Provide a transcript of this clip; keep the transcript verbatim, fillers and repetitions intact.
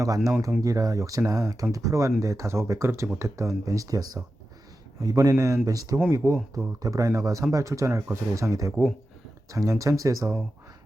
안 나온 경기라 역시나 경기 풀어가는데 다소 매끄럽지 못했던 맨시티였어. 이번에는 맨시티 홈이고 또 데브라이너가 선발 출전할 것으로 예상이 되고 작년 챔스에서